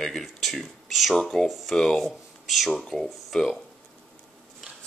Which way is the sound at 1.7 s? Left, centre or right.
Centre.